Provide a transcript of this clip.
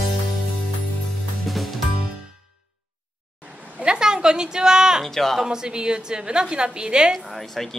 皆さんこんにちは。こんにちは。ともしび YouTube のきのぴーです。はい、最近。